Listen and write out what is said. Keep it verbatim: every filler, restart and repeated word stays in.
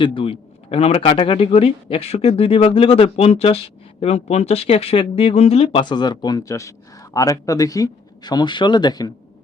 দুই। এখন আমরা কাটাকাটি করি, একশোকে দুই দিয়ে ভাগ দিলে কত হয়? পঞ্চাশ, এবং পঞ্চাশকে একশো এক দিয়ে গুণ দিলে পাঁচ হাজার পঞ্চাশ। আর একটা দেখি, সমস্যা হলে দেখেন।